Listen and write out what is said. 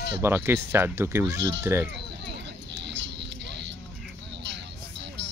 دابا راه كيستعدوا كيوجدوا الدراري.